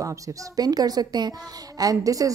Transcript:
आप सिर्फ स्पिन कर सकते हैं। And this is